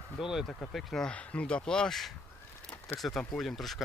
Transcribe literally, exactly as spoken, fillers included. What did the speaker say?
Dole je taká pekná nuda pláž, tak sa tam pôjdem troška.